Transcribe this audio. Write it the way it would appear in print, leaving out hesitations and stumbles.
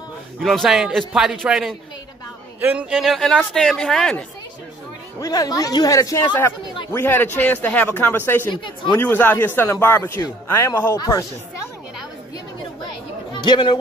You know what I'm saying? It's potty training, and I stand behind it. We had a chance to have a conversation when you was out here selling barbecue. I am a whole person. I wasn't selling it. I was giving it away. You can Giving it